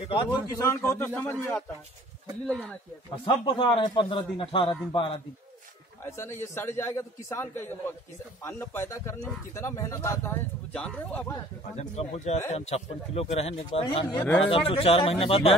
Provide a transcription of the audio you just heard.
एक आध दो किसान को तो समझ में आता है। सब बता रहे हैं 15 दिन, 18 दिन, 12 दिन। ऐसा नहीं, ये सड़ जाएगा तो किसान का अन्न पैदा करने में कितना मेहनत आता है वो जान रहे हो आप? वजन कम हो जाता है। हम 56 किलो के रहे एक बार धान, 4 महीने बाद।